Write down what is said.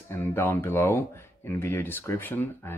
And down below in video description.